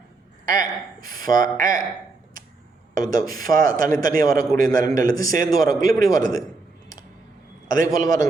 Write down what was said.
அ ஃப அ. இந்த ஃப தனித்தனியாக வரக்கூடிய இந்த ரெண்டு எழுத்து சேர்ந்து வரக்குள்ள இப்படி வருது. அதே போல் பாருங்க.